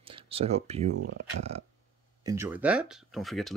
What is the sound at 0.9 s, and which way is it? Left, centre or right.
Speech, right.